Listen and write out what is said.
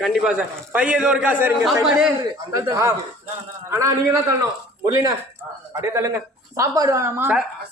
கண்டிப்பா சார். பையன் ஏதோ இருக்கா சார் இங்க? சாப்பாடு. அண்ணா, நீங்க தான் தள்ளணும். முரளிண்ணா, அப்படியே தள்ளுங்க. சாப்பாடு வேணாமா? சார்.